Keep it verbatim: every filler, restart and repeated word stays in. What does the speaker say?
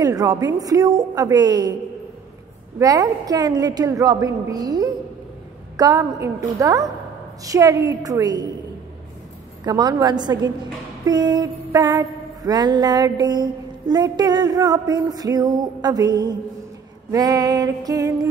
Robin flew away. Where can little robin be? Come into the cherry tree. Come on once again. Pit pat well a day, little robin flew away. Where can